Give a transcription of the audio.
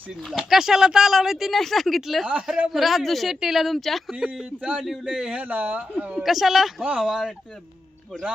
कशाला चालवलं ते नाही सांगितलं. अरे बाई, राजू शेट्टीला तुमच्या. ती चालवलंय ह्याला कशाला? भावा.